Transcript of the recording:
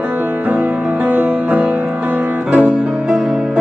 (no speech)